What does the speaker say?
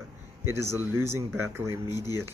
It is a losing battle immediately.